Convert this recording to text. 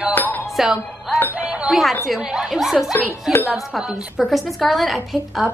So we had to. It was so sweet. He loves puppies. For Christmas garland, I picked up